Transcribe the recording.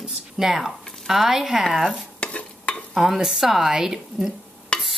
Now, I have on the side